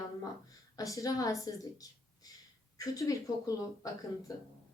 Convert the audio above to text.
Yanma, aşırı halsizlik, kötü bir kokulu akıntı.